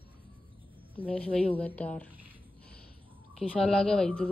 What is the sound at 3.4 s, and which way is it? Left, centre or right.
Speech, centre.